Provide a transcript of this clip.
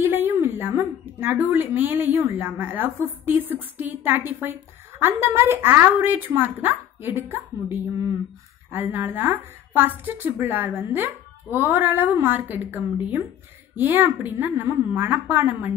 கீழேயும் இல்லாமல் நடுவில் மேலேயும் இல்லாமல், அதாவது 50, 60, 35 அந்த மாதிரி ஆவரேஜ் மார்க் தான் எடுக்க முடியும். அதனால தான் ஃபஸ்ட்டு RRR வந்து ஓரளவு மார்க் எடுக்க முடியும். ஏன் அப்படின்னா நம்ம மனப்பாடம் பண்ணி.